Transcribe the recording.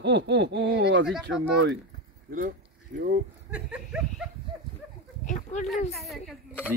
Ho, ho, ho, wat is je mooi. Jo. Ik wil.